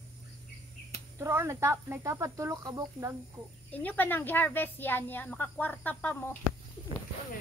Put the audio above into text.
Turon nagtapad tulo ka buok dagko. Inyo pa nang gi-harvest yan ya, makakwarta pa mo.